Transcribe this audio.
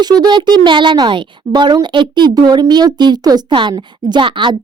শুধু একটি মেলা নয়, বরং একটি ধর্মীয় তীর্থস্থান যা।